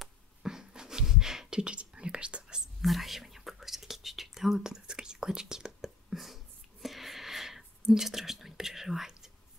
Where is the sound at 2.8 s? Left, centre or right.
Centre.